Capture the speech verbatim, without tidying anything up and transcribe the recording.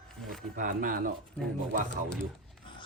งวดที่ผ่านมาเนาะปู่บอกว่าเขาอยู่